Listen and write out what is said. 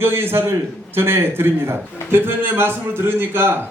인사를 전해드립니다. 대표님의 말씀을 들으니까.